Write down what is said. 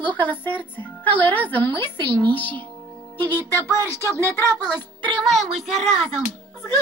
Слухала серце, але разом ми сильніші. Відтепер, щоб не трапилось, тримаємося разом.